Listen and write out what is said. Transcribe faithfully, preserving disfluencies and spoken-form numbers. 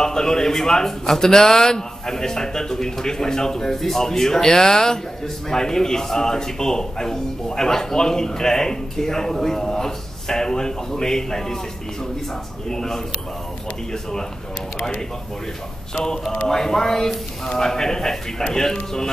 Afternoon, everyone. Afternoon. Uh, I'm excited to introduce myself to all of you. Yeah. My name is uh, Chipo. I, I was born in Klang at uh, seventh of May nineteen sixty. So these are some In now it's about forty years old lah. Your wife not worried about? So uh, My wife, uh, my parents have retired, so now.